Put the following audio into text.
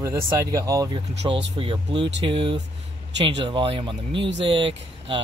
Over this side, you got all of your controls for your Bluetooth, changing the volume on the music,